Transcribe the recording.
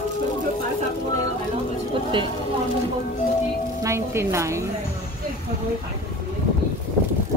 Puti. 99.